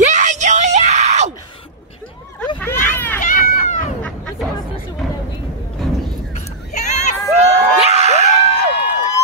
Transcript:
Yeah, yo! Look at my sister with that weave. Yeah!